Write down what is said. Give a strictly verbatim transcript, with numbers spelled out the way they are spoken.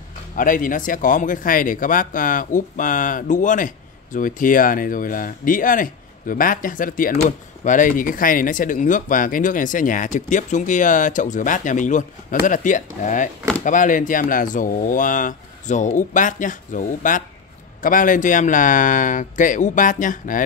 Ở đây thì nó sẽ có một cái khay để các bác uh, úp uh, đũa này, rồi thìa này, rồi là đĩa này, rồi bát nhá, rất là tiện luôn. Và đây thì cái khay này nó sẽ đựng nước và cái nước này sẽ nhả trực tiếp xuống cái chậu rửa bát nhà mình luôn, nó rất là tiện. Đấy, các bác lên cho em là rổ rổ úp bát nhá, rổ úp bát. Các bác lên cho em là kệ úp bát nhá. Đấy.